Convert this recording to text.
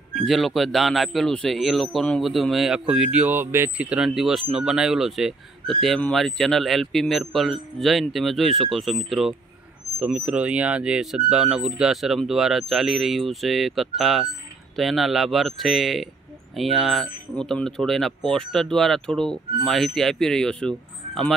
જે લોકોએ દાન આપેલું છે એ લોકોનું બધું મેં આખો વિડીયો 2થી 3 દિવસનો બનાવેલો છે, તો તે મારી ચેનલ એલપી મેર પર જઈને તમે જોઈ શકો છો મિત્રો. તો મિત્રો, અહીંયા જે સદભાવના વૃદ્ધાશ્રમ દ્વારા ચાલી રહ્યું છે કથા, તો એના લાભાર્થે અહીંયા હું તમને થોડો એના પોસ્ટર દ્વારા થોડું માહિતી આપી રહ્યો છું. અમારી.